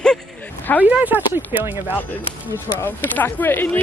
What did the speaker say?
How are you guys actually feeling about this year 12? The fact we're in year